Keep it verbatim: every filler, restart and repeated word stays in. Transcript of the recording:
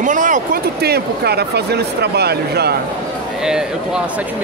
Manuel, quanto tempo, cara, fazendo esse trabalho já? É, eu tô há sete meses.